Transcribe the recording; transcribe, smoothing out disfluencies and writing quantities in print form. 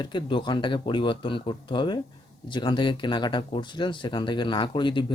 দোকানটাকে পরিবর্তন করতে হবে। যেখান থেকে কেনাকাটা করছিলেন সেখান থেকে না করে যদি।